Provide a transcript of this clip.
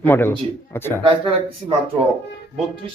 Model. জি। প্রাইসটা রাখতেছি মাত্র 32।